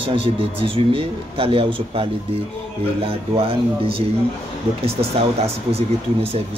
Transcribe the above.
Chanje de 18 me, talè a ou sot pale de ladwàn, DGI, donk enstans sa yo ta sipoze retounen sèvis.